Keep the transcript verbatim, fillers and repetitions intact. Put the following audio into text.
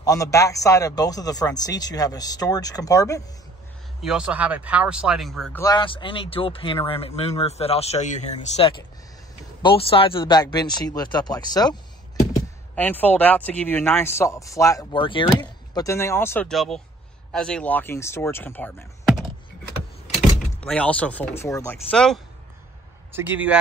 On the back side of both of the front seats, you have a storage compartment. You also have a power sliding rear glass and a dual panoramic moonroof that I'll show you here in a second. Both sides of the back bench seat lift up like so and fold out to give you a nice soft, flat work area, but then they also double as a locking storage compartment. They also fold forward like so to give you